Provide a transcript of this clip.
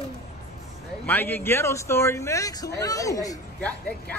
Might get ghetto story next. Who knows? Hey, got that.